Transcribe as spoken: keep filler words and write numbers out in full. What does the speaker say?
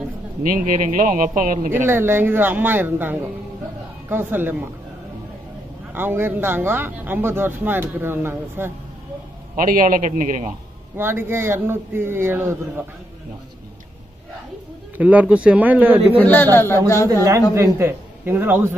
நீங்கள் இருக்கிறீங்களா, உங்கள் அப்பா? இல்லை இல்லை, எங்கள் அம்மா இருந்தாங்க, கௌசல்யம்மா. அவங்க இருந்தாங்க. ஐம்பது வருஷமாக இருக்கிறோம் நாங்கள் சார். வாடகை எவ்வளோ கட்டினுக்கிறீங்க? வாடகை இரநூத்தி எழுபது ரூபாய். எல்லாருக்கும் சேமா இல்லை? இல்லை இல்லை இல்லை. லேண்ட் ரெண்ட்டு, எங்களுக்கு ஹவுஸ்.